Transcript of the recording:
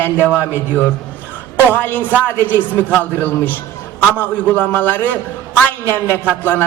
Devam ediyor. OHAL'in sadece ismi kaldırılmış ama uygulamaları aynen ve katlanarak.